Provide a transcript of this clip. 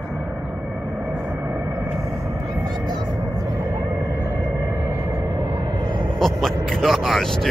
Oh my gosh, dude.